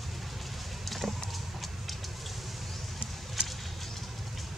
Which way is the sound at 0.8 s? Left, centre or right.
Centre.